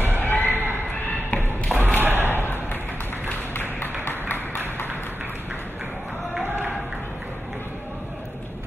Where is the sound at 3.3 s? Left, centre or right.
Left.